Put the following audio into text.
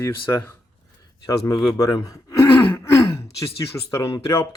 І все. Зараз ми виберемо чистішу сторону тряпки.